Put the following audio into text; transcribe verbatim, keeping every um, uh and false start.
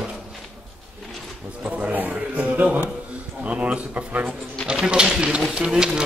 Ouais, c'est pas flagrant. Ouais. Hein. Non, non, là c'est pas flagrant. Après, par contre, il est mentionné une.